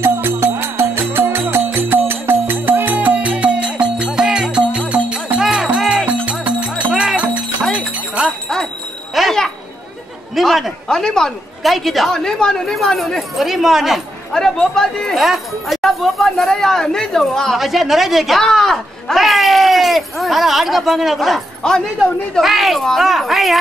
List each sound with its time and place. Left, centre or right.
0.0 s music: right; by 5.4 s centre
5.4 s music: centre
6.2 s music: centre
9.1 s children playing: centre
10.3 s a woman's voice: centre
14.3 s speech: centre
21.6 s speech: centre
22.4 s speech: centre